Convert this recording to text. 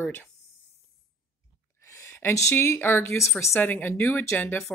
And she argues for setting a new agenda for